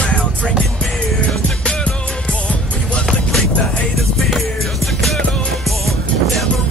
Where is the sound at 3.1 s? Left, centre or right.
Centre.